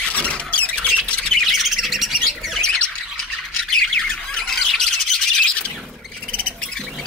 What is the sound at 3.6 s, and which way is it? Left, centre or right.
Squawk, centre.